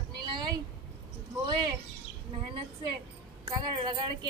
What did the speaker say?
नहीं लगाई, धोए मेहनत से रगड़ रगड़ के।